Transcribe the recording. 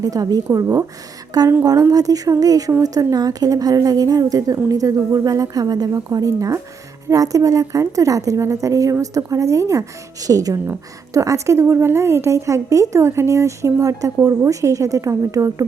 তবেই করব, কারণ গরম ভাতের সঙ্গে এই সমস্ত না খেলে ভালো লাগে না। আর উনি তো দুপুরবেলা খাওয়া দাওয়া করেন না, রাতেরবেলা খান, তো রাতের বেলা তো আর এই সমস্ত করা যায় না, সেই জন্য তো আজকে দুপুরবেলা এটাই থাকবে। তো এখানে শিম ভর্তা করব, সেই সাথে টমেটো একটু।